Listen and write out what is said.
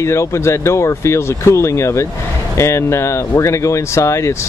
That opens that door feels the cooling of it, and we're going to go inside. It's